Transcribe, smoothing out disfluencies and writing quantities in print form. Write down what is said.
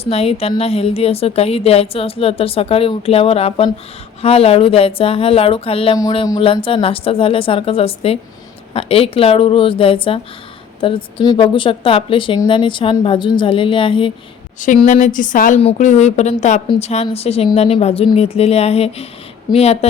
नाही, त्यांना हेल्दी असं काही द्यायचं असलं तर सकाळी उठल्यावर आपण हा लाडू द्यायचा. हा लाडू खाल्ल्यामुळे मुलांचा नाश्ता झाल्यासारखंच असते. हा एक लाडू रोज द्यायचा. तर तुम्ही बघू शकता, आपले शेंगदाणे छान भाजून झालेले आहे. शेंगदाण्याची साल मोकळी होईपर्यंत आपण छान असे शेंगदाणे भाजून घेतलेले आहे. मी आता.